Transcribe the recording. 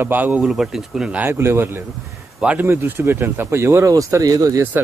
బాగోగులు పట్టించుకునే నాయకులు ఎవరు లేరు. వాటి మీద దృష్టి పెట్టండి తప్ప ఎవరో వస్తారు ఏదో చేస్తారు.